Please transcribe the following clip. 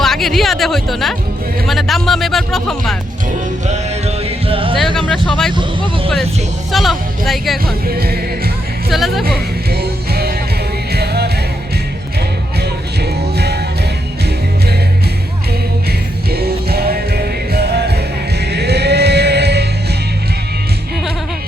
আগে রিয়াদে হইতো না, মানে দাম্মাম এবার প্রথমবার। যাই হোক, আমরা সবাই খুব উপভোগ করেছি। চলো জায়গা এখন চলে যাবো।